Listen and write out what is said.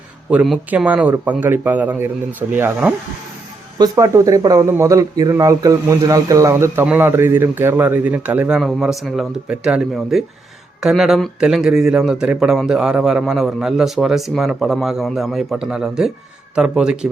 ஒரு முக்கியமான ஒரு பங்களிப்பாக தாங்க இருந்துன்னு சொல்லி ஆகணும். புஷ்பா 2 திரைப்படம் வந்து முதல் 2 நாட்கள் 3 நாட்கள்லாம் வந்து தமிழ்நாடு ரீதியிலும் கேரளா ரீதியிலும் கலவையான விமர்சனங்களை வந்து பெற்றாலுமே வந்து கன்னடம் தெலுங்கு ரீதியில் வந்து திரைப்படம் வந்து ஆரவாரமான ஒரு நல்ல சுவாரஸ்யமான படமாக வந்து அமையப்பட்டனால வந்து தற்போதைக்கு.